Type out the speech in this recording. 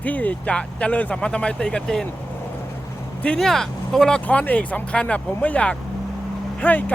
ที่จะเจริญสัมพันธไมตรีกับจีน ทีเนี้ยตัวละครเอกสำคัญอ่ะผมไม่อยาก ให้